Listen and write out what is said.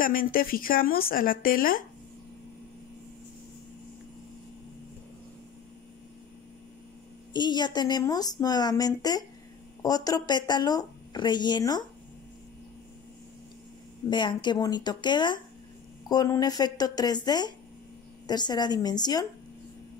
Fijamos a la tela. Y ya tenemos nuevamente otro pétalo relleno. Vean qué bonito queda con un efecto 3D, tercera dimensión.